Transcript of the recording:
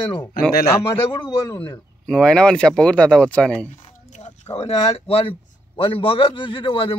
నేను. ఆ మడ్డగుడికి పోను నేను. నువ్వైనా వాడిని చెప్పకూడదు తాత వచ్చాని. వాని మగ చూసి వాని.